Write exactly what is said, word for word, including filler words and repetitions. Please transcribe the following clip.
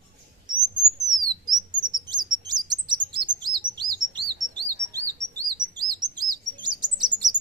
(no speech)